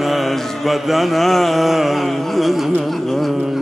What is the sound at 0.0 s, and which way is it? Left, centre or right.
Mantra, centre.